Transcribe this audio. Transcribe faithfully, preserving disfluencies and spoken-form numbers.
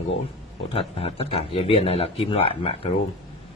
Gỗ gỗ thật, và tất cả cái viền này là kim loại mạ chrome.